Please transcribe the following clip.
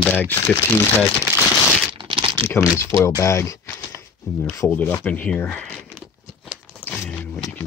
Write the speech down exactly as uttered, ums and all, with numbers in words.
Bags fifteen pack. They come in this foil bag and they're folded up in here. And what you can